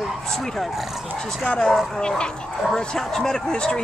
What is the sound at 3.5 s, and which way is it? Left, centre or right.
Speech, centre.